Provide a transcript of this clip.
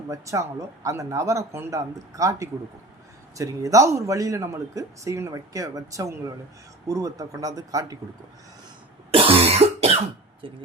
வச்சாங்களோ அந்த நபரை கொண்டாந்து காட்டி கொடுக்கும். சரிங்க, ஏதாவது ஒரு வழியில் நம்மளுக்கு செய்வினை வச்சவங்களோட உருவத்தை கொண்டாந்து காட்டி கொடுக்கும். சரிங்களா?